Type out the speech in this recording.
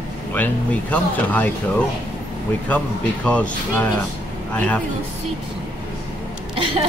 When we come to Haikou, we come because I have to.